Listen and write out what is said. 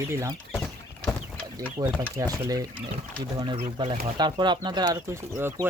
দিলাম যে কোয়েল পাখি আসলে কী ধরনের রোগবালাই হয়। তারপর আপনাদের আর কিছু কোয়েল।